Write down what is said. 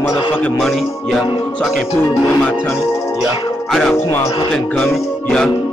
Motherfucking money, yeah. So I can put in my tummy, yeah. I got put my fucking gummy, yeah.